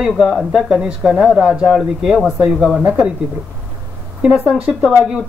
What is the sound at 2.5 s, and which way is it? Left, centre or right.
Speech, centre.